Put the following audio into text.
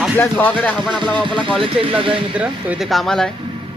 आपल्याच भावाकडे, हा पण आपला भाव आपला कॉलेजच्या इथलाच आहे मित्र, तो इथे कामाला आहे.